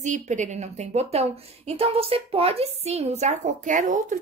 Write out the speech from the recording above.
zíper, ele não tem botão. Então, você pode sim usar qualquer outro